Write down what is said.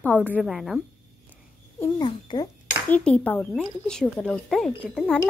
Powder വേണം. ഇനി നമുക്ക് ഈ ടീ പൗഡറിനെ ഈ ഷുഗറിലോട്ട് ഇട്ടിട്ട് നല്ല